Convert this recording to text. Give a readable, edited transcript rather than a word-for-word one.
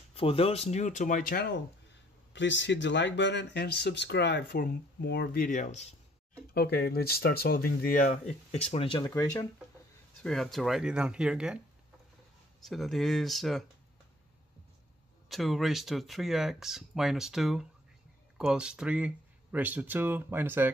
For those new to my channel, please hit the like button and subscribe for more videos. Okay, let's start solving the exponential equation. So we have to write it down here again. So that is 2 raised to 3x minus 2 equals 3 raised to 2 minus x.